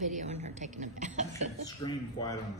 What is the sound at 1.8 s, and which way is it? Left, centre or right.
Speech, centre.